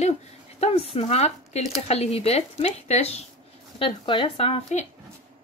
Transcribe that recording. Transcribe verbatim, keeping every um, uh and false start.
حتى نص نهار، كاين اللي كيخليه يبات، ما يحتاج، غير هكايا صافي.